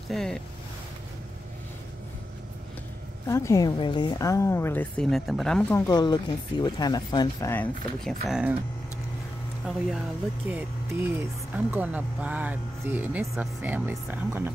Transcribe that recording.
That I don't really see nothing, but I'm gonna go look and see what kind of fun finds that we can find. Oh, y'all, look at this. I'm gonna buy this, and it's a family, so I'm gonna